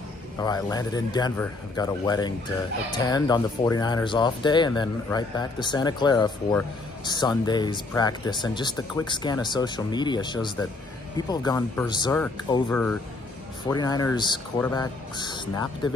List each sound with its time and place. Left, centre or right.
0.4 s speech: centre